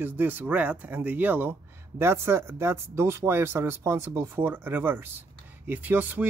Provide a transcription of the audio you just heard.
Is this red and the yellow, those wires are responsible for reverse. If your switch